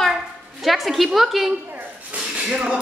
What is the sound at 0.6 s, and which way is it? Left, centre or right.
Speech, centre.